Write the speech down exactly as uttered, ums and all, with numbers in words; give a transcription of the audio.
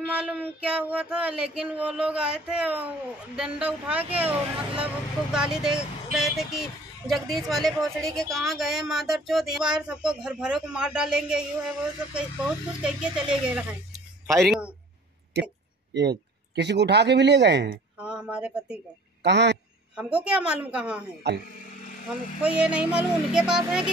मालूम क्या हुआ था, लेकिन वो लोग आए थे और डंडा उठा के और मतलब खूब गाली दे रहे थे कि जगदीश वाले भोसड़ी के कहाँ गए मादर चोद, बाहर सबको घर भरे को मार डालेंगे, यूँ है वो सब बहुत कुछ कह के चले गए रहे। फायरिंग ये किसी को उठा के भी ले गए हैं? हाँ, हमारे पति को। कहाँ? हमको क्या मालूम कहाँ है, हमको ये नहीं मालूम उनके पास है कि।